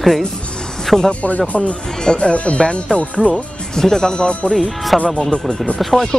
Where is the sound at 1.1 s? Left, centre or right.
Left.